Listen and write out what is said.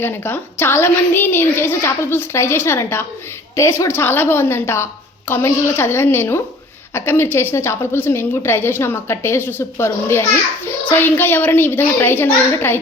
కనుక చాలామంది నేను చేసిన చేపల పులుసు ట్రై చేసినారంట, టేస్ట్ కూడా చాలా బాగుందంట. కామెంట్లలో చదివాను నేను, అక్క మీరు చేసిన చేపల పులుసు మేము కూడా ట్రై చేసినాం అక్క, టేస్ట్ సూపర్ ఉంది అని. సో ఇంకా ఎవరైనా ఈ విధంగా ట్రై చేయాలంటే ట్రై.